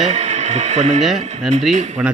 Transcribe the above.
Book பண்ணுங்கள். நன்றி, வணக்கம்.